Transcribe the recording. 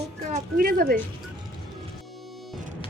পুড়ে যাবে।